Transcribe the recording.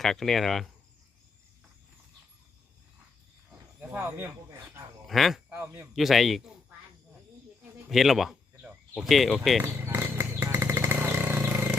คักแน่เถอะวะ ข้าวเมี่ยม ฮะ ข้าวเมี่ยม อยู่ใส่อีก เห็นแล้วบ่ โอเค โอเค